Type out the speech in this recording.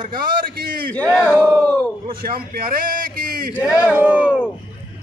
सरकार की जय हो। बोलो श्याम प्यारे की जय हो।